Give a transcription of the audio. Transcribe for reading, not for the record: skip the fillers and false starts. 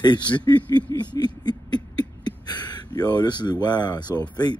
Yo, this is wild. So a fake